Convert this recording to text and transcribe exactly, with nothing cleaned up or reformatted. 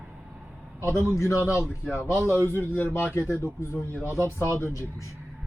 Adamın günahını aldık ya. Vallahi özür dilerim A K T dokuz yüz on yedi. Adam sağa dönecekmiş.